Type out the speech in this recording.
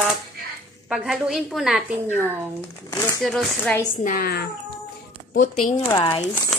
Paghaluin po natin yung glutinous rice na puting rice.